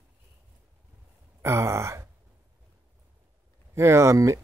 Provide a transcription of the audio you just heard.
Yeah, I'm